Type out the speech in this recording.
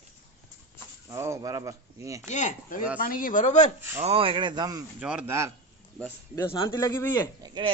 हो, बराबर कीअं? कीअं तबीयत पाणी कीअं, बरोबर? हो, हिकिड़े दम जोरदार। बस, ॿियो शांति लॻी पई आहे? हिकिड़े।